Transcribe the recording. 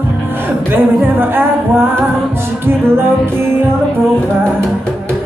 Baby, never act wild. She keep it low key on the profile.